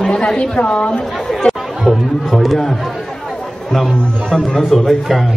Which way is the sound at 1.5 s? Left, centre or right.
Centre.